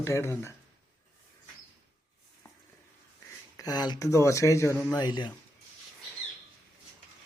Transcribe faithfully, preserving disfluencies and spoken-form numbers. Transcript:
ഇടണ്ട. കാലത്ത് ദോശ കഴിച്ചവനൊന്നും ആയില്ല.